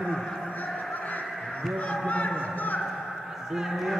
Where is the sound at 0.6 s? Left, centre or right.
Left.